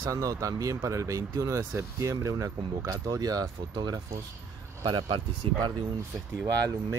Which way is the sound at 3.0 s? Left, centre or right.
Right.